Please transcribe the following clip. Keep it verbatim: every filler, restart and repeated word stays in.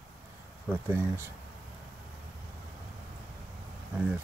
for things. And it's